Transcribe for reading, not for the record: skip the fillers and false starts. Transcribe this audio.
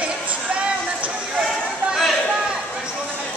Hips down, that's all you got to do.